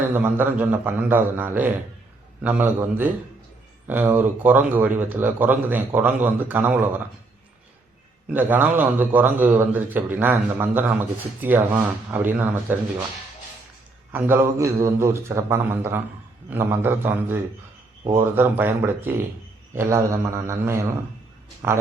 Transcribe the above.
இந்த மந்திரம் சொன்ன 12வது நாள் நம்மளுக்கு வந்து ஒரு குரங்கு வடிவத்தில், குரங்கு வந்து கனவுல வரும். இந்த கனவுல வந்து குரங்கு வந்துருச்சு அப்படின்னா இந்த மந்திரம் நமக்கு சித்தியாகும் அப்படின்னு நம்ம தெரிஞ்சுக்கலாம். அந்தளவுக்கு இது வந்து ஒரு சிறப்பான மந்திரம். இந்த மந்திரத்தை வந்து ஒவ்வொருத்தரும் பயன்படுத்தி எல்லா விதமான நன்மைகளும்.